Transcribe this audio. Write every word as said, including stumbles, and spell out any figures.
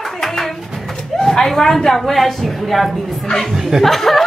Him, I wonder where she could have been sleeping.